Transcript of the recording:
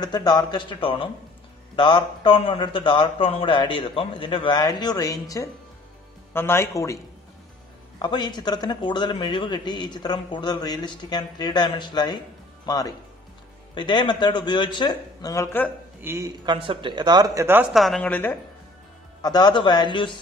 അടുത്ത് darkest ടോണും dark tone വേണ്ടടുത്ത് dark ടോണും കൂടെ add ചെയ്തപ്പം ഇതിന്റെ വാല്യൂ റേഞ്ച് നന്നായി കൂടി. അപ്പോൾ ഈ ചിത്രത്തിന് കൂടുതൽ മിഴിവ് കിട്ടി. ഈ ചിത്രം കൂടുതൽ realistic and three ഡയമെൻഷണലായി മാറി. ഇതേ മെത്തേഡ് ഉപയോഗിച്ച് നിങ്ങൾക്ക് ഈ കൺസെപ്റ്റ് യഥാസ്ഥാനങ്ങളിൽ അതാത് വാല്യൂസ്.